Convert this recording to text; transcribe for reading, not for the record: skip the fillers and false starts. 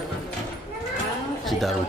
Ci Daaru.